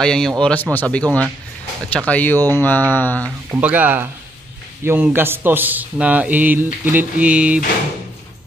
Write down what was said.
Sayang yung oras mo, sabi ko nga. At saka yung kumbaga yung gastos na.